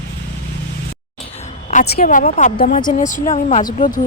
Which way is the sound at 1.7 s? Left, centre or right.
Left.